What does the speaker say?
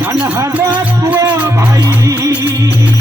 અનહદ કુવો ભાઈ.